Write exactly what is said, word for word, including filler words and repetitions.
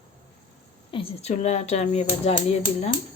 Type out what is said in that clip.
এই যে চুলাটা আমি এবার জ্বালিয়ে দিলাম।